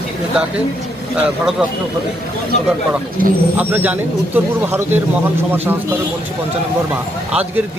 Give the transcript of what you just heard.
যে তাকে ভারতরত্ন উপাধি প্রদান করা হোক। আপনারা জানেন, উত্তর পূর্ব ভারতের মহান সমাজ সংস্কারক মনীষী পঞ্চানন বর্মা আজকের।